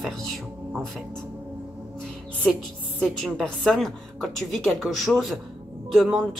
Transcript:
Version, en fait. C'est une personne, quand tu vis quelque chose, demande.